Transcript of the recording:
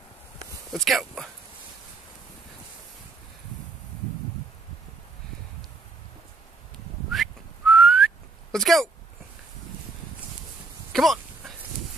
Let's go. Let's go. Come on.